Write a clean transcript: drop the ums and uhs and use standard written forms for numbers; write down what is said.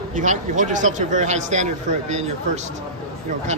You hold yourself to a very high standard for it being your first, kind